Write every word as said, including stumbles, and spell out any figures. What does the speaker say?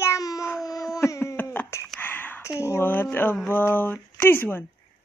Diamond. What about this one?